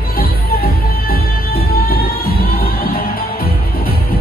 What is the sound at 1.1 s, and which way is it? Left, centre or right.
Music, left.